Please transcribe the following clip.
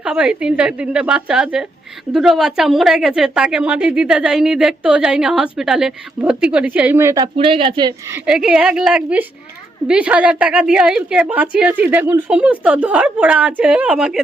খাবাই, তিনটে তিনটে বাচ্চা আছে, দুটো বাচ্চা মরে গেছে, তাকে মাটি দিতে যাইনি, দেখতেও যাইনি, হসপিটালে ভর্তি করেছি। এই মেয়েটা পুড়ে গেছে, একে 1,20,000 টাকা দিয়ে একে বাঁচিয়েছি। দেখুন সমস্ত ধর পড়া আছে আমাকে।